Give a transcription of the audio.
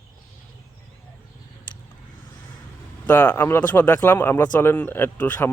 তা আমরা তো সময় দেখলাম, আমরা চলেন একটু সামনে।